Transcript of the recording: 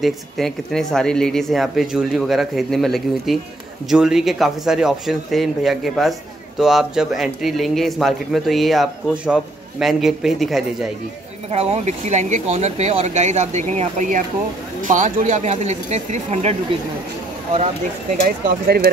देख सकते हैं कितने सारी लेडीज़ यहाँ पे ज्वेलरी वगैरह खरीदने में लगी हुई थी। ज्वेलरी के काफ़ी सारे ऑप्शन थे इन भैया के पास। तो आप जब एंट्री लेंगे इस मार्केट में तो ये आपको shop main gate पे ही दिखाई दे जाएगी। मैं खड़ा हुआ हूँ बिक्सी लाइन के कॉर्नर पे और गाइस आप देखेंगे यहाँ पर ये आपको 5 जोड़ी आप यहाँ से ले सकते हैं सिर्फ 100 रुपीज़ में। और आप देख सकते हैं गाइस काफ़ी सारी।